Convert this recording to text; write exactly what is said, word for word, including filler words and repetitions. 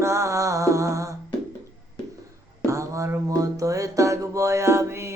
না, আমার মতোই থাকবো আমি।